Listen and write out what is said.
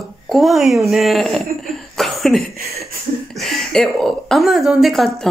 怖いよね。これ。え、アマゾンで買った。